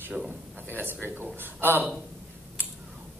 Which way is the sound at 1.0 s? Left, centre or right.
Right.